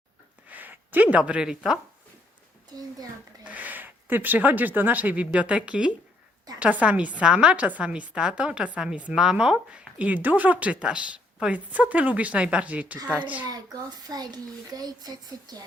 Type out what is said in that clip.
Dzień dobry, Rito. Dzień dobry. Ty przychodzisz do naszej biblioteki Tak. czasami sama, czasami z tatą, czasami z mamą i dużo czytasz. Powiedz, co ty lubisz najbardziej czytać? Harry'ego, Feligę i Cecykiego.